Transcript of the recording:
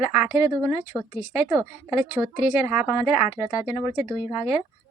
18 দুগুণে 36, তাই তো? তাহলে 36-এর হাফ আমাদের 18, তার জন্য বলছে দুই ভাগের।